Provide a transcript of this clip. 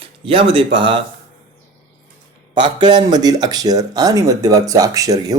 यामध्ये पहा, पाकळ्यांमधील अक्षर आणि मध्यभागचं अक्षर घेऊन.